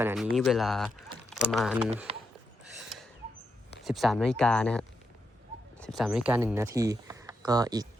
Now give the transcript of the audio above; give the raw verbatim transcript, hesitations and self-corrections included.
ขณะนี้เวลาประมาณ สิบสามนาฬิกานะฮะ สิบสามนาฬิกาหนึ่งนาที ก็อีก